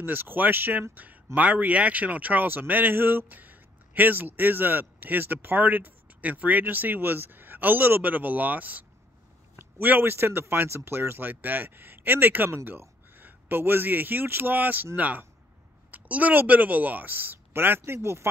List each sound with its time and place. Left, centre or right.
0.0 s speech: right
0.9 s a man's voice: right